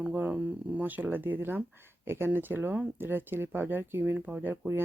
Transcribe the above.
গরম মশলা দিয়ে দিলাম। এখানে ছিল red chilli powder, cumin powder, Korean.